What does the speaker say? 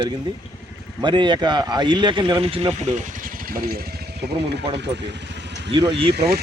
జరిగింది. మరి ఆ ఇల్లు యొక్క నిర్మించినప్పుడు మరి శుభ్రం మునిగిపోవడంతో ఈ ప్రభుత్వం.